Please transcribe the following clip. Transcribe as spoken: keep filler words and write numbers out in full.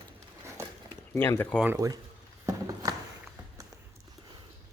ยามจะคลองนะโอ้ย